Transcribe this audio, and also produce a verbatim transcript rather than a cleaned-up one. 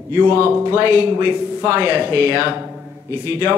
You are playing with fire here. If you don't.